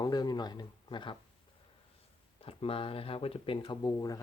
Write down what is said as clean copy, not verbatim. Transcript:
ของเดิมอยู่หน่อยหนึ่งนะครับ ถัดมานะครับก็จะเป็นคาบูนะค